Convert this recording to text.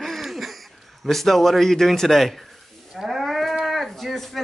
Miss Snow, what are you doing today? Just